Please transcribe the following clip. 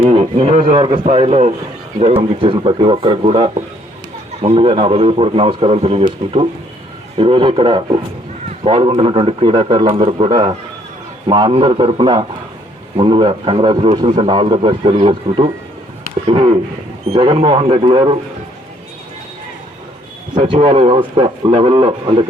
ఈ నియోజకవర్గ స్థాయిలో జగన్ ఇచ్చేసిన ప్రతి ఒక్కరికి కూడా ముందుగా నా హృదయపూర్వక నమస్కారాలు తెలియజేసుకుంటూ, ఈరోజు ఇక్కడ పాల్గొంటున్నటువంటి క్రీడాకారులందరికీ కూడా మా అందరి తరపున ముందుగా congratulations and all the best తెలియజేసుకుంటూ, ఇది జగన్మోహన్ రెడ్డి గారు సచివాలయ వ్యవస్థ లెవెల్లో అంటే.